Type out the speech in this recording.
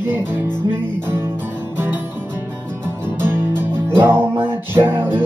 Against me. All my childhood.